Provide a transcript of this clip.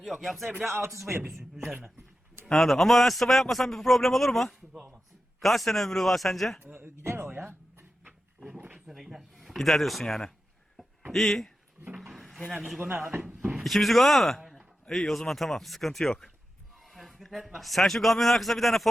Yok, yapsa bile altı sıfır yapıyorsun üzerine. Anladım. Ama ben sıva yapmasam bir problem olur mu? Sıkıntı olmaz. Kaç sene ömrü var sence? Gider o ya. 30 sene gider. Gider diyorsun yani. İyi. Sen bizi gömer abi. İkimizi gömer mi? İyi o zaman tamam. Sıkıntı yok. Sen sıkıntı etme. Sen şu kamyonun arkasına bir tane.